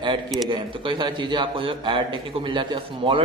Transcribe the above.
Add किए गए हैं। तो कई सारी चीजें आपको जो ऐड देखने को मिल जाती है। स्मॉलर।